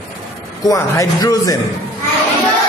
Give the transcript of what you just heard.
কোৱা, হাইড্ৰজেন।